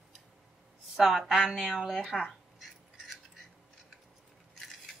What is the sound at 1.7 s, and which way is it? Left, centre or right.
Speech, centre.